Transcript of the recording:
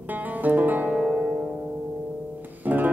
(no speech)